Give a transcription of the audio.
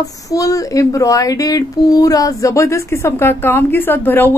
Full embroidered, पूरा जबरदस्त किस्म का काम के साथ भरा हुआ।